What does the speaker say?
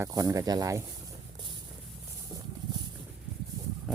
คนก็จะหลาย